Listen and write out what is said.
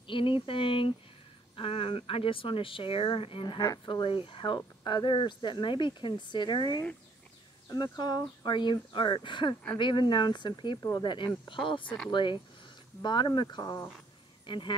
Anything. I just want to share and hopefully help others that may be considering a macaw, or I've even known some people that impulsively bought a macaw and